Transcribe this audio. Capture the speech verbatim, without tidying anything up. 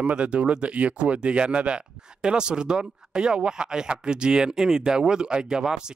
Dowladda iyo kuwa deegaanada. Ila sirdoon ayaa waxa ay xaqiijiyeen inay daawadu ay gabaabsi.